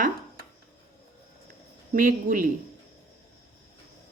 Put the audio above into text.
মেঘগুলি।